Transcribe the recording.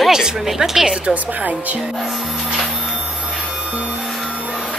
Just remember, close the doors behind you.